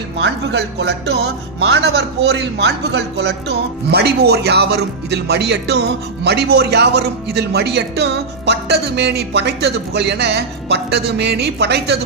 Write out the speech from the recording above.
மாண்புகள் கொலட்டும், மாணவர் போரில் மாண்புகள் கொலட்டும், மடிவோர் யாவரும் இதில் மடியட்டும், மடிவோர் யாவரும் இதில் மடியட்டும், பட்டது மேனி படைத்தது புகழ் என, பட்டது மேனி படைத்தது.